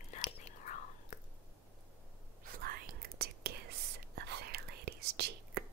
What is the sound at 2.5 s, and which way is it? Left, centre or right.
Whispering, right.